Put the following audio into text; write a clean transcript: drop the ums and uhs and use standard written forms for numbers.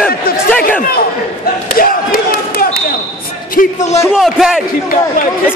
Stick him! Yeah, put him on his back now. Keep the leg. Come on, Pat. Keep that leg.